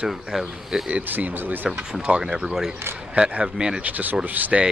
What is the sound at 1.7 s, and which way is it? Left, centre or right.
Speech, right.